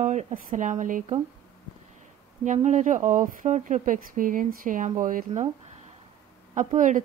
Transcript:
അസ്സലാമു അലൈക്കും. ഞങ്ങളൊരു off road trip experience ചെയ്യാൻ പോയിരുന്നു. അപ്പോൾ.